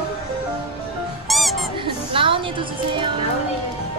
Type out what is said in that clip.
라온이도 주세요. 라온이.